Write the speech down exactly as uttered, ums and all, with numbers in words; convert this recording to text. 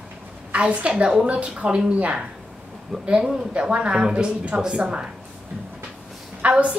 I scared the owner keep calling me ah. Then that one ah Come on, just very deposit. Troublesome ah. I will see.